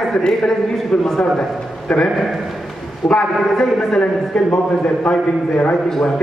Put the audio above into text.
استدعيه فلازم يمشي في المسار ده، تمام؟ وبعد كده زي مثلا skill movement، زي ال typing، زي writing.